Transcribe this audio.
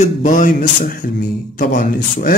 By Mr. حلمي. طبعا السؤال.